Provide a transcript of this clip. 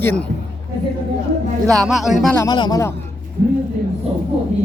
กิน อีหลามาเอ้ยมาแล้วมาแล้วมาแล้ว